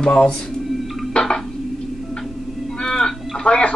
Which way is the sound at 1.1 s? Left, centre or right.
Left.